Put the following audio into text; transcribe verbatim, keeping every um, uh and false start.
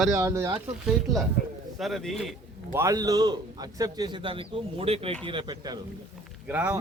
మరి వాళ్ళు యాక్సెప్ట్ చేయట్లే. సార్, అది వాళ్ళు అక్సెప్ట్ చేసేదానికి మూడే క్రైటీరియా పెట్టారు. గ్రామ.